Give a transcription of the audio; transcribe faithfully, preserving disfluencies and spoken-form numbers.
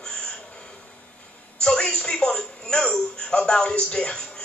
So these people knew about his death.